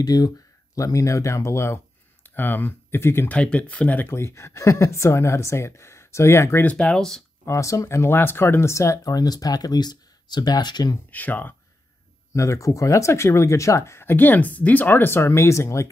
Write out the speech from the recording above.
Do, let me know down below. If you can type it phonetically so I know how to say it. So yeah, Greatest Battles, awesome. And the last card in the set, or in this pack at least, Sebastian Shaw. Another cool card. That's actually a really good shot. Again, these artists are amazing. Like,